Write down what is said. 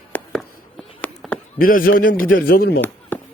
Biraz oynayalım gideriz, olur mu?